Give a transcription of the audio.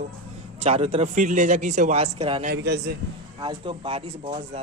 चारों तरफ फिर ले जाके इसे वॉश कराना है, because आज तो बारिश बहुत ज़्यादा।